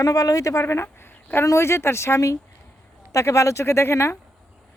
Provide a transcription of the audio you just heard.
কেন ভালো হইতে পারবে না? কারণ ওই যে তার স্বামী তাকে ভালো চোখে দেখে না।